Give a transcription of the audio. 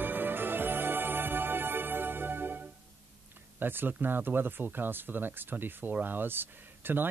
Let's look now at the weather forecast for the next 24 hours. Tonight,